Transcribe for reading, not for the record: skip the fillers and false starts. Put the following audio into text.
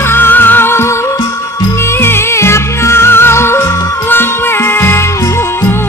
เงียบเหงา วังเวงหั